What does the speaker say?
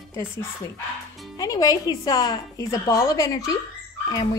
does he sleep. Anyway, he's a ball of energy, and we